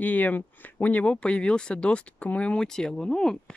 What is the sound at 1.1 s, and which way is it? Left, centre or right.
Speech, left.